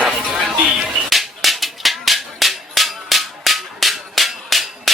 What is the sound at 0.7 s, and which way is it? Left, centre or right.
Music, centre.